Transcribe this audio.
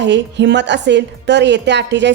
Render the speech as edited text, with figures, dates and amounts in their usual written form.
आहे. हिंमत असेल तर येत्या 48.